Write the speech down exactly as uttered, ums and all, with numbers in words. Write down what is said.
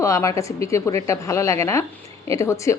আমার কাছে বিক্রমপুরেরটা ভালো লাগে না। এটা হচ্ছে।